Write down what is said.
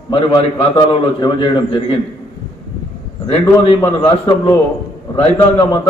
మరి వారి ఖాతాలలో జమ చేయడం జరిగింది. రెండవది, మన రాష్ట్రంలో రైతాంగం అంతా